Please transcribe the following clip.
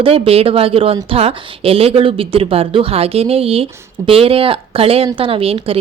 ಬೇಡವಾಗಿರುವಂಥ ಎಲೆಗಳು ಬಿದ್ದಿರಬಾರ್ದು. ಹಾಗೇನೇ ಈ ಬೇರೆ ಕಳೆ ಅಂತ ನಾವೇನು.